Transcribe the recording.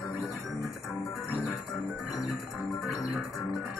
(no speech)